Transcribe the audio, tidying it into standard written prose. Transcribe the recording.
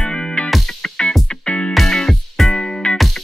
(no speech)